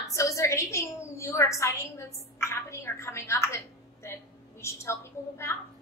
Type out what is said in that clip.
So is there anything new or exciting that's happening or coming up that we should tell people about?